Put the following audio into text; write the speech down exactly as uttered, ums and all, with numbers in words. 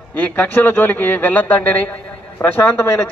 ఈ కక్షల జోలికి వెళ్ళొద్దండి. ప్రశాంతమైన.